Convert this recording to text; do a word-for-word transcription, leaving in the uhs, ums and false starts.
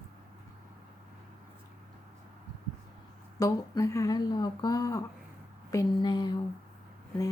โต๊ะนะคะเราก็ เป็นแนว แน